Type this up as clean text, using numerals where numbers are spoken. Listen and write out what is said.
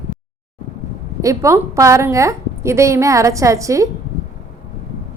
இப்போ பாருங்கள், இதையுமே அரைச்சாச்சு.